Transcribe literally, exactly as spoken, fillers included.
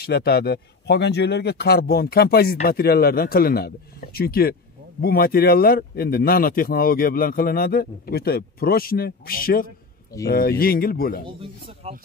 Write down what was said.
Ishlatadi. Qolgan joylarga karbon, kompozit materiallardan qilinadi. Chunki bu materiallar endi nanotexnologiya bilan qilinadi, o'ta прочный, pishiq, e, yengil bo'ladi.